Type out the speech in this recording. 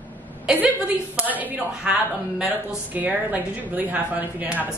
Is it really fun if you don't have a medical scare? Like, did you really have fun if you didn't have a